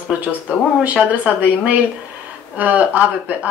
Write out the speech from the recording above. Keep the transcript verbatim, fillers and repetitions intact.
o sută unu și adresa de e-mail uh, A V P.